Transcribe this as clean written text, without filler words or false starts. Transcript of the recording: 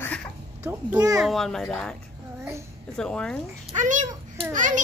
Don't blow on my back. Is it orange? Mommy, Mommy.